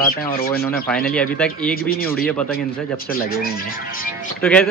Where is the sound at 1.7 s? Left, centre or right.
Left.